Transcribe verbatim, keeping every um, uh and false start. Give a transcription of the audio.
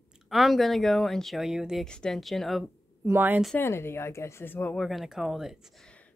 I'm gonna go and show you the extension of my insanity, I guess is what we're gonna call it.